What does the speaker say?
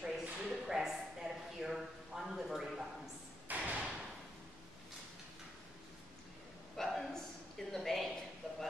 Traced through the crest that appear on livery buttons. Buttons in the bank. The